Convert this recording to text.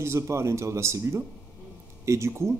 Pas à l'intérieur de la cellule, et du coup,